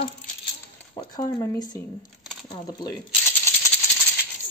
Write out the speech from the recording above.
What colour am I missing? Oh, the blue.